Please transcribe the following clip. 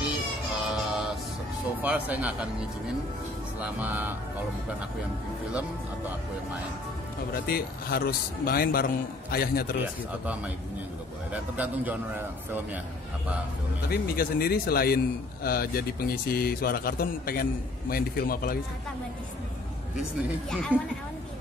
So far saya nggak akan ngizinin selama kalau bukan aku yang bikin film atau aku yang main. Oh, berarti harus main bareng ayahnya terus gitu. Yes, Atau sama ibunya juga boleh. Dan tergantung genre filmnya, apa filmnya. Tapi Mika sendiri selain jadi pengisi suara kartun, pengen main di film apa lagi sih? Taman Disney. Disney. Yeah, I wanna be.